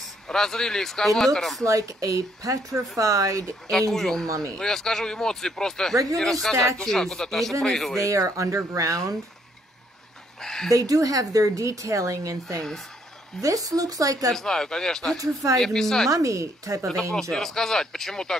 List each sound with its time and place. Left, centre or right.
0.0 s speech: centre
1.6 s a woman's voice: right
3.9 s speech: centre
4.3 s a woman's voice: right
4.6 s speech: centre
8.0 s speech: right
10.4 s a sound: centre
10.7 s a woman's voice: right
14.3 s speech: centre
16.1 s a woman's voice: right
17.1 s speech: centre